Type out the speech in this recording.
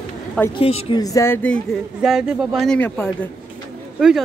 Ay keşkül zerdeydi. Zerde babaannem yapardı. Öyle.